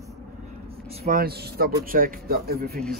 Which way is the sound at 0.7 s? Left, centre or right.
Centre.